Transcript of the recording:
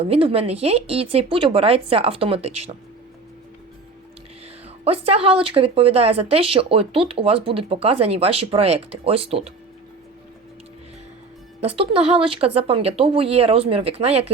Він в мене є, і цей путь обирається автоматично. Ось ця галочка відповідає за те, що ось тут у вас будуть показані ваші проекти. Ось тут. Наступна галочка запам'ятовує розмір вікна, який